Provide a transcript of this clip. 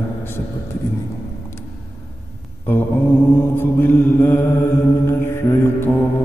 Seperti ini. A'udzu billahi minasyaitonir.